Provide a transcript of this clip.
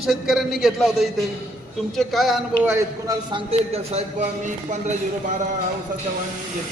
शेतकऱ्यांनी घेतला होता इथे. तुमचे काय अनुभव आहेत, कुणाला सांगता येईल का? साहेब बुवा, मी 15-0-12 ऊसाचा वाण घेतला.